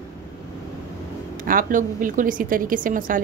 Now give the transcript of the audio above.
आप लोग भी बिल्कुल इसी तरीके से मसाले।